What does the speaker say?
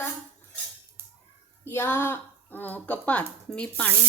या कपात मी पाणी.